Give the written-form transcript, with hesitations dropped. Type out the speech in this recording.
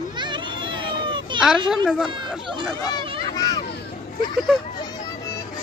আর সামনে যান, আর সামনে যান।